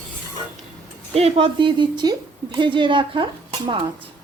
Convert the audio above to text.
এরপর দিয়ে দিচ্ছি ভেজে রাখা মাছ।